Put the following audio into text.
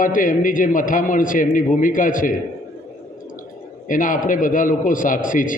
માટે એમની જે મથામણ છે, એમની ભૂમિકા છે, એના આપણે બધા લોકો સાક્ષી છીએ.